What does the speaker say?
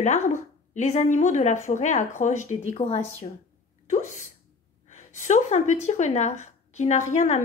L'arbre, les animaux de la forêt accrochent des décorations. Tous, sauf un petit renard qui n'a rien à